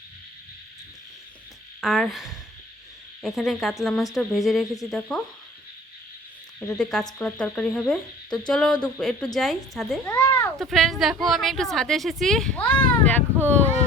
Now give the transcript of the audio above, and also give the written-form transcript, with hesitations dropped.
আর এখানে কাতলা মাছটা ভেজে রেখেছি, দেখো এটাতে কাঁচকলার তরকারি হবে। তো চলো একটু যাই ছাদে। তো ফ্রেন্ডস দেখো আমি একটু ছাদে এসেছি, দেখো।